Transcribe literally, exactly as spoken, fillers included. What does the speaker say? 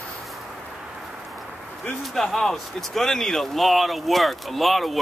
This is the house. It's gonna need a lot of work, a lot of work.